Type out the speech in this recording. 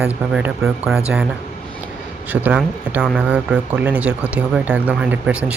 ভাবে এটা প্রয়োগ করা যায় না। সুতরাং এটা অন্যায়ভাবে প্রয়োগ করলে নিজের ক্ষতি হবে, এটা একদম 100%।